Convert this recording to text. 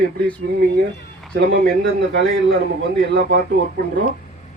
எப்படி ஸ்விம்மிங்கு, சிலம்பம், எந்தெந்த கலைகள்லாம் நமக்கு வந்து எல்லா பார்ட்டும் ஒர்க் பண்ணுறோம்.